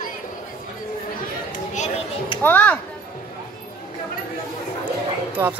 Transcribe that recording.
तो आप।